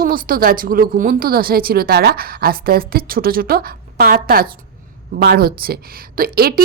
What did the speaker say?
সমস্ত গাছগুলো ঘুমন্ত দশায় ছিল তারা আস্তে আস্তে ছোট ছোট পাতা বার হচ্ছে। তো এটি।